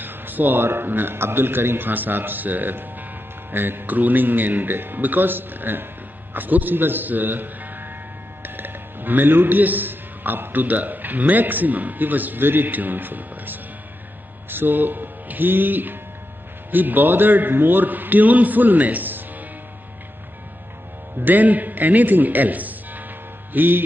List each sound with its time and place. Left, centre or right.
0.0 s a man's voice: right
21.2 s a man's voice: right